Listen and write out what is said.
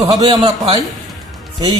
ভাবে আমরা পাই সেই।